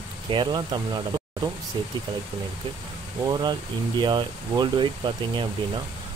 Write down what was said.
கேரளா தமிழ்நாடு மட்டும் சேர்த்து கலெக்ட் பண்ணியிருக்கு. Overall India world wide பார்த்தீங்க அப்படின்னா.